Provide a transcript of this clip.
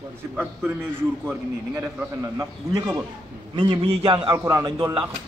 Si ak premier jour koor gi nii, li nga def rafet na, ndax bu njëkk ba nit ñi bu ñuy jàng alquran dañ doon làqatu.